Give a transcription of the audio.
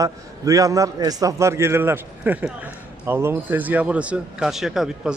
Duyanlar, esnaflar gelirler. Ablamın tezgahı burası. Karşıyaka Bit Pazarı.